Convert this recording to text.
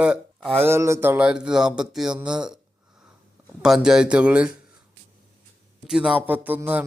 ആകെയുള്ള 941 പഞ്ചായത്തുകളിൽ 141.